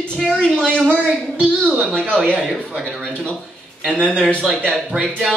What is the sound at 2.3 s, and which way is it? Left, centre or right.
Speech, centre.